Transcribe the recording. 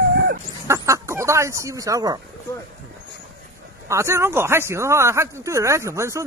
哈哈，狗大就欺负小狗。对。啊，这种狗还行哈，还对人还挺温顺。